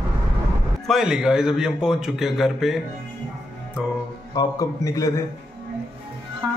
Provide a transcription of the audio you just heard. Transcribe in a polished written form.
Finally guys अभी हम पहुंच चुके हैं घर पे। तो आप कब निकले थे? हाँ।